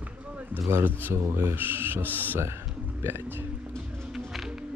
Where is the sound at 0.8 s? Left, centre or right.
Right.